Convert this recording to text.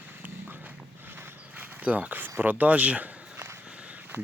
Так, в продажі.